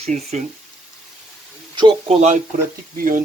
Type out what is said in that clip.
Düşünsün. Çok kolay, pratik bir yöntem.